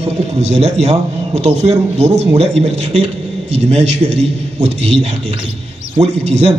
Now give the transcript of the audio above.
حقوق نزلائها وتوفير ظروف ملائمة لتحقيق إدماج فعلي وتأهيل حقيقي، والالتزام.